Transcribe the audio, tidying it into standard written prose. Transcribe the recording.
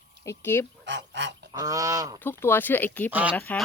ไอ้กิฟ ทุกตัวชื่อไอ้กิฟหมดนะคะ